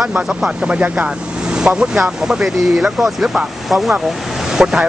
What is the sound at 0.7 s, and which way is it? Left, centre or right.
Speech, right.